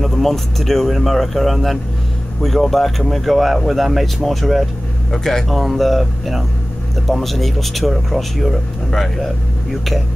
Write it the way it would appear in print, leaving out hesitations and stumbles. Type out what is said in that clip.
Another month to do in America, and then we go back and we go out with our mates Motorhead. Okay. On the, you know, the Bombers and Eagles tour across Europe and UK.